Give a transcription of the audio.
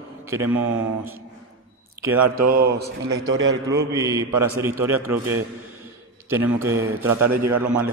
Queremos quedar todos en la historia del club y para hacer historia creo que tenemos que tratar de llegar lo más lejos.